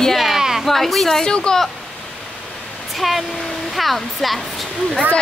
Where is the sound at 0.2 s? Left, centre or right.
Centre.